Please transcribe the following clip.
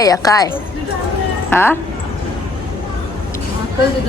या काय हा?